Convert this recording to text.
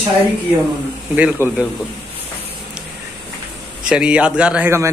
शायरी की है उन्होंने। बिल्कुल बिल्कुल। चलिए, यादगार रहेगा। मैं।